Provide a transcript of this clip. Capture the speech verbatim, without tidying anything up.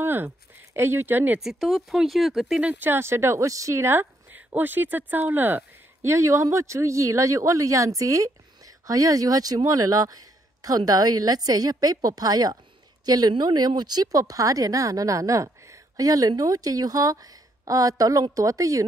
Ê yêu cho nè chỉ tu phong như cái tin năng cha sẽ đầu ô xíนะô xí cho cháu lợ giờ yêu họ mất chú ý là yêu ô lì样子，还要有họ chỉ mua了了，thằng đó là sẽ要被不怕呀，这轮侬呢没几不怕的呢，那那那，还要轮侬就有họ呃到龙多的有。